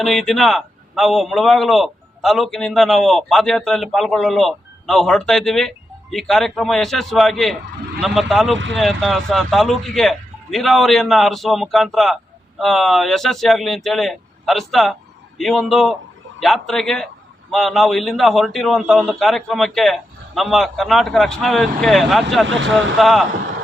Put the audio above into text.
ಈ ದಿನ ನಾವು ಮುಳಬಾಗಿಲು ತಾಲೂಕಿನಿಂದ ನಾವು ಪಾದಯಾತ್ರೆಯಲ್ಲಿ ಪಾಲ್ಗೊಳ್ಳಲು ನಾವು ಹೊರಡ್ತಾ ಇದ್ದೀವಿ. ಈ ಕಾರ್ಯಕ್ರಮ ಯಶಸ್ವಿಯಾಗಿ ನಮ್ಮ ತಾಲೂಕಿಗೆ ನೀರಾವರಿಯನ್ನು ಹರಿಸುವ ಮುಖಾಂತರ ಯಶಸ್ವಿಯಾಗಲಿ ಅಂತೇಳಿ ಹರಿಸ್ತಾ, ಈ ಒಂದು ಯಾತ್ರೆಗೆ ನಾವು ಇಲ್ಲಿಂದ ಹೊರಟಿರುವಂಥ ಒಂದು ಕಾರ್ಯಕ್ರಮಕ್ಕೆ ನಮ್ಮ ಕರ್ನಾಟಕ ರಕ್ಷಣಾ ವೇದಿಕೆ ರಾಜ್ಯ ಅಧ್ಯಕ್ಷರಾದಂತಹ.